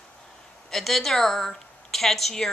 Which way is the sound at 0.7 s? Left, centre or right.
Centre.